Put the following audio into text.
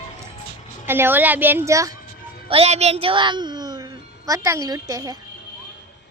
અને ઓલા બેન જો આમ પતંગ લૂંટે છે.